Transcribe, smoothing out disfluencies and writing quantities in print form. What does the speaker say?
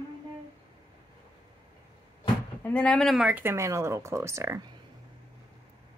And then I'm going to mark them in a little closer.